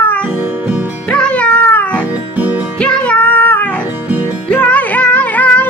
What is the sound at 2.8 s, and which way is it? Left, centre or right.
Female singing, left.